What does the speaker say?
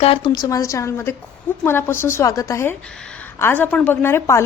नमस्कार, तुमचं माझ्या चॅनलमध्ये खूप मनापासून स्वागत आहे. आज आपण बघणार आहे पालक.